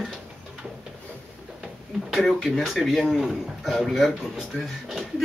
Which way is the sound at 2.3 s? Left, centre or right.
Centre.